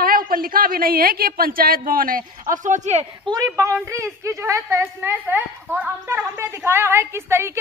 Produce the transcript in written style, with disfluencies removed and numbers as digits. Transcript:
है, ऊपर लिखा भी नहीं है कि ये पंचायत भवन है। अब सोचिए, पूरी बाउंड्री इसकी जो है तहस नहस है और अंदर हमने दिखाया है किस तरीके।